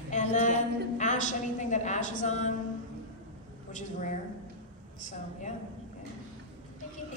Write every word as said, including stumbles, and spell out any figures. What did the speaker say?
And then Ash, anything that Ash is on, which is rare. So yeah, yeah. Thank you.